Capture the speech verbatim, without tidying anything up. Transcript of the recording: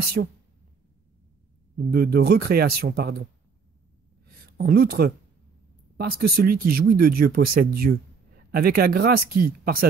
De, de recréation, pardon. En outre, parce que celui qui jouit de Dieu possède Dieu, avec la grâce qui, par sa